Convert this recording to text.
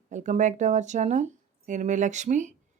Welcome back to our channel. నేను మీ లక్ష్మి.